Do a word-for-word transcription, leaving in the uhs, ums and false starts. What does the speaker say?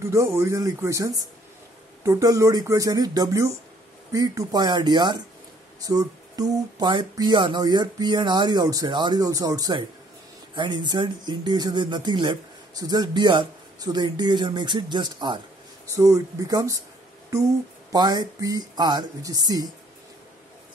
To the original equations. Total load equation is W P two pi R D R. So two pi P R. Now here P and R is outside, R is also outside, and inside integration there is nothing left. So just D R. So the integration makes it just R. So it becomes two pi P R, which is C.